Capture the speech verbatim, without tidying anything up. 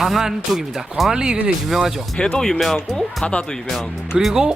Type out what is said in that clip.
광안 쪽입니다. 광안리 굉장히 유명하죠. 배도 유명하고 바다도 유명하고. 그리고.